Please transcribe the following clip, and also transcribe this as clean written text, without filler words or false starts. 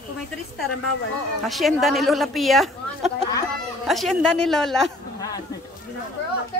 Kung may turista, ran bawal. Hacienda ni Lola Pia. Hacienda ni Lola.